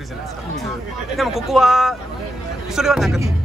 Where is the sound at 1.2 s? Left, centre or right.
Centre.